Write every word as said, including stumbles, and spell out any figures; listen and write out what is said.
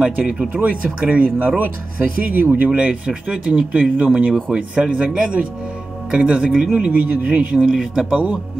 Матери тут роется в крови, народ, соседи удивляются, что это никто из дома не выходит. Стали заглядывать, когда заглянули, видят, женщина лежит на полу.